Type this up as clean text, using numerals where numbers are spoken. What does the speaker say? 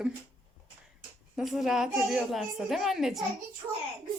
Nasıl rahat ediyorlarsa, değil mi anneciğim? Tadı çok.